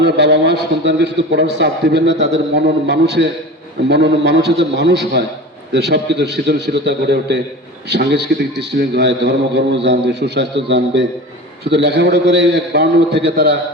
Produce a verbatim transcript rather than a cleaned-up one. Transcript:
বাবা মা সন্তানকে শুধু পড়ার চাপ দিবেন না, তাদের মনন মানুষে মনন মানুষের যে মানুষ হয়, যে সব কিছু সৃজনশীলতা গড়ে ওঠে, সাংস্কৃতিক দৃষ্টিভঙ্গি হয়, ধর্মকর্ম জানবে, সুস্বাস্থ্য জানবে। শুধু লেখাপড়া করে এক বাউন্ন থেকে তারা।